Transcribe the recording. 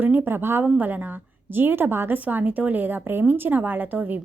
గురుని ప్రభావం వలన జీవిత భాగస్వామితో లేదా ప్రేమించిన వాళ్లతో.